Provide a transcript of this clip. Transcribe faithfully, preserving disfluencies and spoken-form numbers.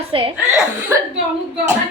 আছে।